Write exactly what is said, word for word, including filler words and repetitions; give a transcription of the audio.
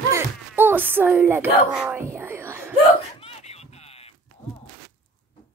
Also Lego Mario. Look!